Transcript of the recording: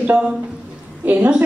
No se